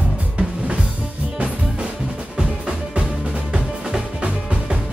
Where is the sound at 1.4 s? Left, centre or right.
Right.